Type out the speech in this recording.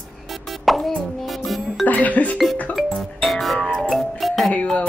大頭先講。係喎。